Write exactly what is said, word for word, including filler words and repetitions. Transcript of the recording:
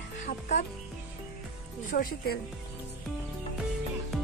Half cup সর্ষের তেল।